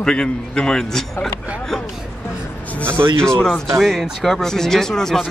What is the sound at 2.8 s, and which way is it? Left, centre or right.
Speech, right.